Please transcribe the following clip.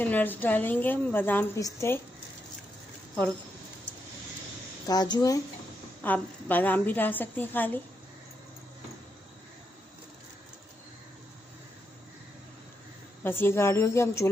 Nuts डालेंगे हम, बादाम, पिस्ते और काजू हैं, आप बादाम भी डाल सकते हैं खाली। बस ये गाढ़ी होगी, हम चूल्हा।